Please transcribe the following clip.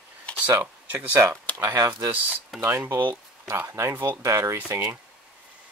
So, check this out. I have this 9 volt battery thingy.